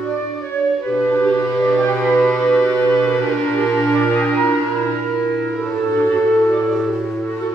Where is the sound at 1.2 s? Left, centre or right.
Centre.